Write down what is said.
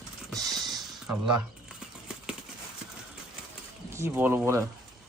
ইস, আল্লাহ, কি বলবো বলে।